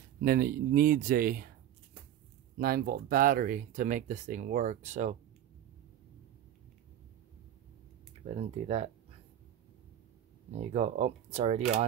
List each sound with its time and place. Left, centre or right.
0.2 s speech: right
2.5 s speech: right
8.3 s speech: right
10.5 s speech: right